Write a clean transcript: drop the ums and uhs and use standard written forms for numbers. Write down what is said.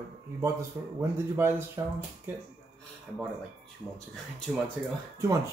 You bought this for, when did you buy this challenge kit? I bought it like 2 months ago. 2 months ago. 2 months.